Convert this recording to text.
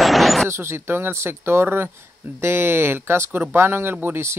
También se suscitó en el sector del casco urbano en el municipio.